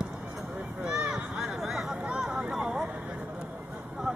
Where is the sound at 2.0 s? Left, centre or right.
Centre.